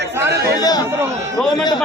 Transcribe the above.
2 minute.